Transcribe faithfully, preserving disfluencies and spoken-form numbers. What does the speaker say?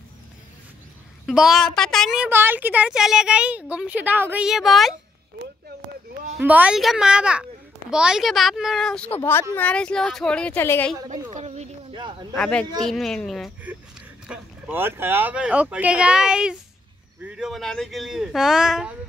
Ball पता नहीं ball किधर चले गई, गुमशुदा हो गई है बॉल। बॉल के माँ बाप, बॉल के बाप ने उसको बहुत मारा, इसलिए वो छोड़ के चले गई। बंद करो वीडियो। अबे तीन मिनट नहीं है। बहुत खराब है। Okay guys, video बनाने के लिए। हाँ।